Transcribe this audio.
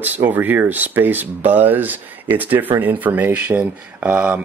Over here is Space Buzz. It's different information.